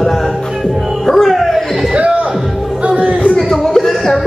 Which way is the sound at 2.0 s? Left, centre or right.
Right.